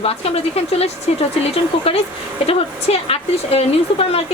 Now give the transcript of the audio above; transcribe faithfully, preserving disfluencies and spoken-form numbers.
আজকে আমরা যেখানে চলে এসেছি এটা হচ্ছে লিটন কুকারিজ। এটা হচ্ছে আটত্রিশ new super market.